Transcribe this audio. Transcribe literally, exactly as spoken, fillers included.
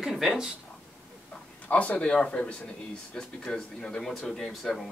Convinced? I'll say they are favorites in the East just because, you know, they went to a game seven.